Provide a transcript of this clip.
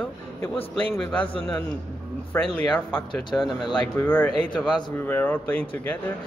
He was playing with us on a friendly rFactor tournament. Like, we were 8 of us, we were all playing together.